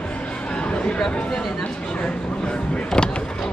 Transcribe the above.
They'll be representing, that's for sure. Exactly.